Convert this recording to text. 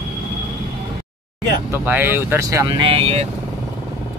तो भाई उधर से हमने ये।